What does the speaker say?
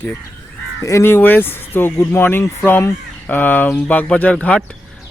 Anyways, তো good morning from Bagbazar Ghat.